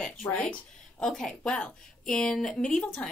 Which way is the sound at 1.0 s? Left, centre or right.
Centre.